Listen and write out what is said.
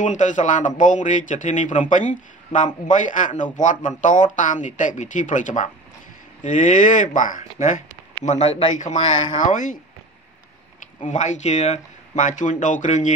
នទៅសាលាដំបងរាជធានីភ្នំពេញ ដើម្បីអនុវត្តបន្តតាមនីតិវិធីផ្លូវច្បាប់។ អេបាទណា មកនៅដីខ្មែរហើយ វាយជាបាទជួញដូរគ្រឿងញៀន។